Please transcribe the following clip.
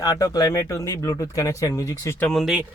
Auto climate ఉంది, Bluetooth connection, music system ఉంది.